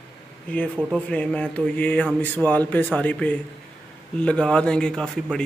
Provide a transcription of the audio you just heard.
ये photo frame है, तो ये हम इस वाल पे सारी पे लगा देंगे, काफ़ी बड़ी।